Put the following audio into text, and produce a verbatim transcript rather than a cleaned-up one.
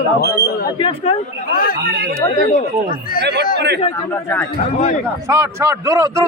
Short short, দৌড়ো দৌড়ো।